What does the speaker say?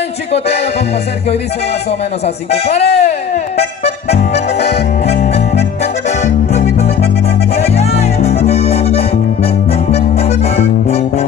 Chicoteado, compa Sergio, y dice más o menos así, compadre.